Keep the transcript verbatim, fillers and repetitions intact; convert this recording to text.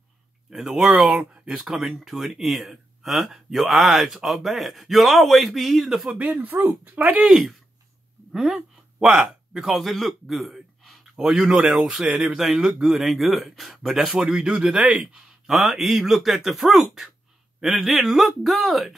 And the world is coming to an end. Huh? Your eyes are bad. You'll always be eating the forbidden fruit, like Eve. Hmm? Why? Because it looked good. Oh, you know that old saying, everything look good ain't good. But that's what we do today. Huh? Eve looked at the fruit, and it didn't look good.